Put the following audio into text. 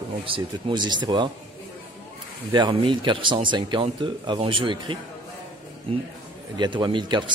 Donc c'est Thoutmôsis III, vers 1450 avant Jésus-Christ. Il y a 3400.